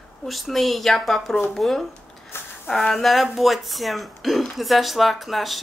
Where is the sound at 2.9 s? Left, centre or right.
Centre.